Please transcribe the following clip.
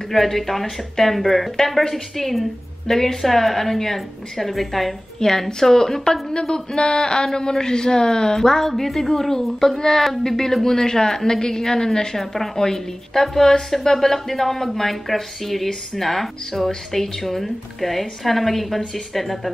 Graduate ako ng September. September 16. Lagay sa ano niyan, celebrate tayo. Yan. So, pag na ano mo na siya sa, wow, beauty guru. Pag nabibilog mo na siya, nagiging ano na siya, parang oily. Tapos, nagbabalak din ako mag-Minecraft series na. So, stay tuned, guys. Sana maging consistent na talaga.